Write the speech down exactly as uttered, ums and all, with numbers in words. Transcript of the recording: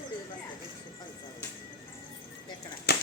एकशे पंचावन्न.